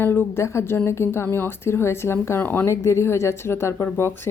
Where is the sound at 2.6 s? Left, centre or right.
Left.